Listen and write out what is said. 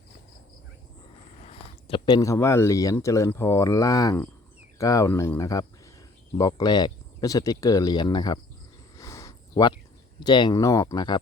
จะเป็นคำว่าเหรียญเจริญพรล่าง 91 นะครับ บล็อกแรกเป็นสติกเกอร์เหรียญนะครับ วัดแจ้งนอกนะครับ